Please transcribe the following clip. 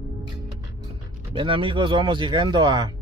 Bien amigos, vamos llegando a